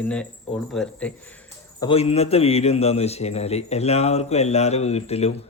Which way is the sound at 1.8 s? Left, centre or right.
Centre.